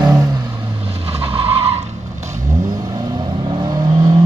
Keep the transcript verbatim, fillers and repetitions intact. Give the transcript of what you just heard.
(no speech)